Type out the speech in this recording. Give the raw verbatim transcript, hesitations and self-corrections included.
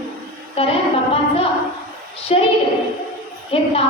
कारण बाप्पांचं शरीर हे.